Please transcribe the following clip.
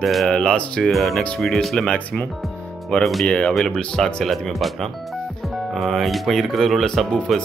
இந்த last next வீடியோஸில் maximum வரக்கூடிய அவைலபிள் ஸ்டாக்ஸ் எல்லாத்தையுமே பார்க்கலாம். இப்போ இருக்கிறதுல உள்ள சப்வூஃபர்ஸ்.